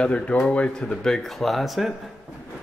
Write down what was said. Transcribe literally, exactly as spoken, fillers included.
Other doorway to the big closet.